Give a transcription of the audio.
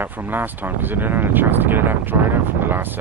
Out from last time because I didn't have a chance to get it out and dry it out from the last.